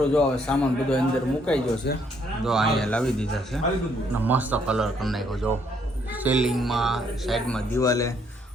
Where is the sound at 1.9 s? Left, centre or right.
Left.